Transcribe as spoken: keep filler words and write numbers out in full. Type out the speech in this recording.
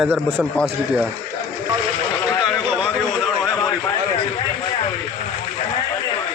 હજાર બસો પાંચ રૂપિયા. વાઘ એવો દાડો હે મારી.